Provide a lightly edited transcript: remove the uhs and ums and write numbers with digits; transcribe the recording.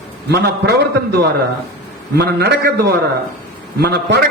మన ప్రవర్తన ద్వారా, మన నడక ద్వారా, మన పడక.